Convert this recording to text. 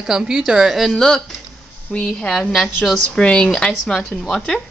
Computer, and look, we have natural spring ice mountain water.